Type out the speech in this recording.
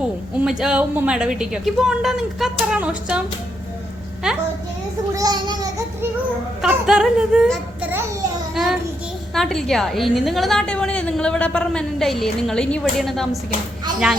പോവും ഉമ്മമ്മയുടെ വീട്ടിലേക്ക് പോണ്ട. നിങ്ങക്ക് ഖത്തറാണോ ഇഷ്ടം? ഖത്തറല്ലത്? നാട്ടിലേക്കാ. ഇനി നിങ്ങൾ നാട്ടിൽ പോണില്ലേ? നിങ്ങൾ ഇവിടെ പെർമനന്റ് ആയില്ലേ? നിങ്ങൾ ഇനി ഇവിടെയാണ് താമസിക്കുന്നത്.